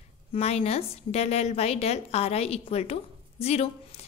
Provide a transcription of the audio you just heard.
minus del L by del Ri equal to 0।